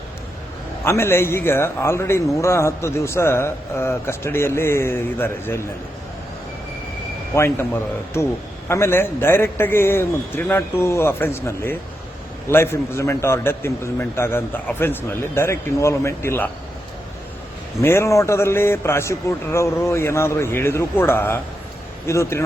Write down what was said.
ಆಮೇಲೆ ಈಗ ಆಲ್ರೆಡಿ 110 ದಿವಸ ಕಸ್ಟಡಿಯಲ್ಲಿ ಇದ್ದಾರೆ ಜೈಲಿನಲ್ಲಿ, ಪಾಯಿಂಟ್ ನಂಬರ್ 2. ಆಮೇಲೆ ಡೈರೆಕ್ಟಾಗಿ 302 ಅಫೆನ್ಸ್ನಲ್ಲಿ, life imprisonment or death imprisonment ಆಗಂತ ಅಫೆನ್ಸ್ನಲ್ಲಿ direct involvement ಇಲ್ಲ. ಮೇಲ್ನೋಟದಲ್ಲಿ ಪ್ರಾಸಿಕ್ಯೂಟರ್ ಅವರು ಏನಾದರೂ ಹೇಳಿದರೂ ಕೂಡ ಇದು ತ್ರೀ.